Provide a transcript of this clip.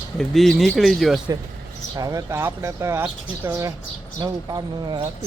એ દી નીકળી ગયો છે. હવે તો આપણે તો આજથી તો હવે નવું કામ હતું.